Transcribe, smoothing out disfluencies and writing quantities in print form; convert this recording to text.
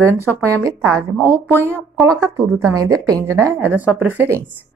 Grande só põe a metade, ou põe, coloca tudo também, depende, né? É da sua preferência.